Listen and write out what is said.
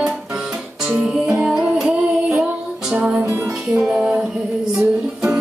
चेहरा है या चांद खिला है, जुल्फ।